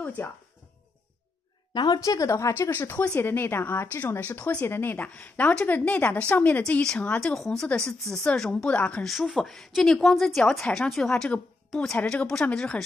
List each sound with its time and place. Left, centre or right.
0.0 s speech: centre
1.9 s speech: left
2.7 s speech: left
4.6 s speech: left
4.9 s speech: centre
6.6 s speech: centre
9.0 s a woman's voice: centre